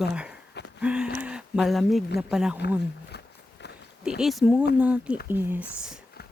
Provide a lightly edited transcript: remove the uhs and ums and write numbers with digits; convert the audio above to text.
Malamig na panahon. Tiis muna, tiis.